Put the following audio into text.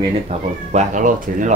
Ngene bakul buah kalau jenenge.